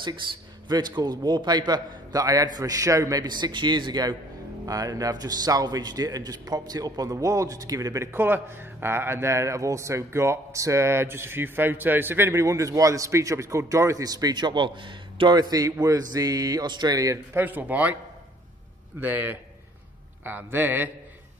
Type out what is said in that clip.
Six vertical wallpaper that I had for a show maybe 6 years ago, and I've just salvaged it and just popped it up on the wall just to give it a bit of colour. And then I've also got just a few photos. So if anybody wonders why the speed shop is called Dorothy's Speed Shop, well, Dorothy was the Australian postal bike there and there.